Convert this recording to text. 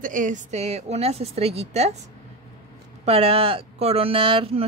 Unas estrellitas para coronar.